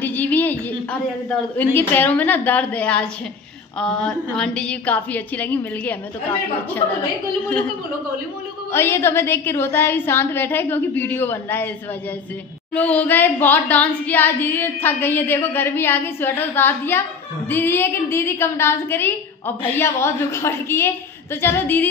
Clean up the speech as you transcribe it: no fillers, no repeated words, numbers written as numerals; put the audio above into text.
जी भी है ये, अरे अरे दर्द इनके पैरों में ना दर्द है आज। और आंटी जी काफी अच्छी लगी, मिल गई हमें तो काफी अच्छा लगा। और ये तो हमें देख के रोता है, अभी शांत बैठा है क्योंकि वीडियो बन रहा है इस वजह से। लोग हो गए, बहुत डांस किया आज, दीदी थक गई है, देखो गर्मी आ गई, स्वेटर उतार दिया दीदी, लेकिन दीदी कम डांस करी और भैया बहुत रिकॉर्ड किए। तो चलो दीदी।